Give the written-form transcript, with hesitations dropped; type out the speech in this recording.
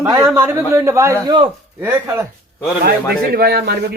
ভাই, আঁর money bag লইন না ভাই, ইয়ো। এ খাড়া। ভাই, দেখছেন ভাই, আঁর মানি ব্যাগ।